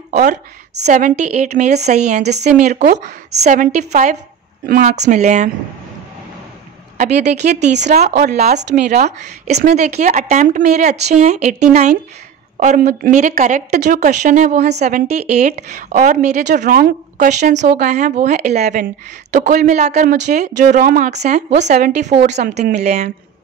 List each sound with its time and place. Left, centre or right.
0.1 s a woman's voice: right
7.7 s speech: right
8.2 s speech: right
9.2 s speech: right
22.8 s speech: right